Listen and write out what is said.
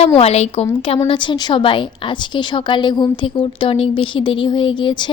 আসসালামু আলাইকুম, কেমন আছেন সবাই? আজকে সকালে ঘুম থেকে উঠতে অনেক বেশি দেরি হয়ে গিয়েছে।